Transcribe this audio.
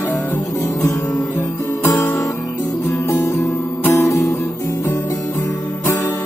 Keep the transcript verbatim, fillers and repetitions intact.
Aku yang ku tunggu.